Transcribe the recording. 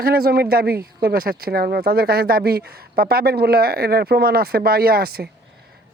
এখানে জমির দাবি করবে চাচ্ছি না, আমরা তাদের কাছে দাবি বা পাবেন বলে এটার প্রমাণ আছে বা ইয়া আছে।